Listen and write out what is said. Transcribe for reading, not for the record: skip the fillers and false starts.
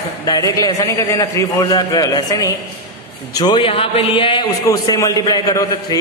Directly ऐसा नहीं कर देना 3 4 12, ऐसे नहीं, जो यहाँ पे लिया है उसको उससे मल्टीप्लाई करो तो 3।